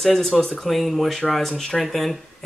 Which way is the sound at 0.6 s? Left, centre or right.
Centre.